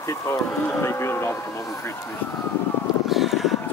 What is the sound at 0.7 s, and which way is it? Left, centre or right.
Speech, left.